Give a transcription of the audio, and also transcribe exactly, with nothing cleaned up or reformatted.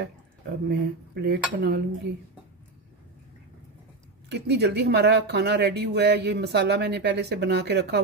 अब मैं प्लेट बना लूँगी। कितनी जल्दी हमारा खाना रेडी हुआ है। ये मसाला मैंने पहले से बना के रखा।